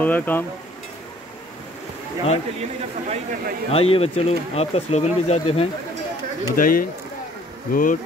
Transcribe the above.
होगा काम। हाँ आइए बच्चे लोग, आपका स्लोगन भी ज़्यादा देखें, बताइए। गुड।